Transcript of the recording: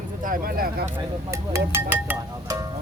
สุดท้ายมาแล้วครับ รถบัส จอดเอามา